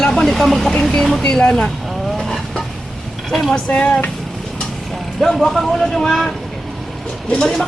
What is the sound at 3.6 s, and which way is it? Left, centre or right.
Speech, left.